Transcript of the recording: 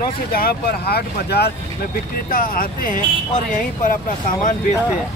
से जहां पर हाट बाजार में विक्रेता आते हैं और यहीं पर अपना सामान बेचते हैं।